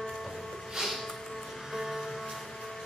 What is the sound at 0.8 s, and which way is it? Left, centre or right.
Music, centre.